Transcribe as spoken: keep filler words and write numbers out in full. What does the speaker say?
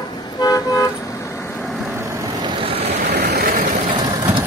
(no speech)